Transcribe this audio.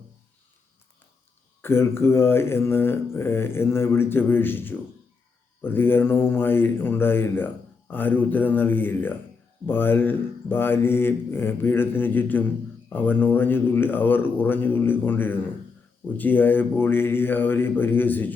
കേൾക്കുക എന്ന് വിളിച്ചപേക്ഷിച്ചു. പ്രതികരണവുമായി ഉണ്ടായില്ല. ആരും ഉത്തരം നൽകിയില്ല. ബാലി പീഠത്തിനു ചുറ്റും അവർ ഉറഞ്ഞു തുള്ളിക്കൊണ്ടിരുന്നു. ഉച്ചയായപ്പോൾ ഏലിയ അവരെ പരിഹസിച്ചു.